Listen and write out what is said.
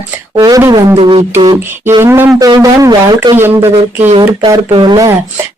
ஓடி வந்து விட்டேன். எண்ணம் போல்தான் வாழ்க்கை என்பதற்கு ஏற்பார் போல.